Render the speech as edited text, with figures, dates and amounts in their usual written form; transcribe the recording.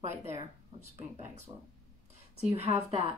right there. I'll just bring it back as well. So you have that.